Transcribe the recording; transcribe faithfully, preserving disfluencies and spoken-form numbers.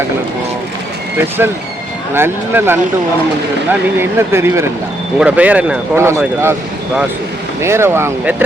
Special நல்ல நண்டு வேணும்னு சொன்னால் நீங்கள் என்ன தெரிவிரಲ್ಲ. உங்களோட பெயர் என்ன? Phone number? Rasu. Rasu. நேரா வாங்க. எத்தனை?